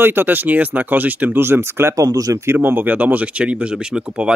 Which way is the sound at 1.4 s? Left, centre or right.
Right.